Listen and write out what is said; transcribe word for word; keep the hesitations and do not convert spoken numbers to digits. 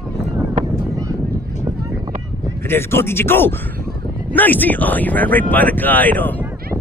And there's go, D J, go! Nice, D J. Oh, you ran right by the guy, though.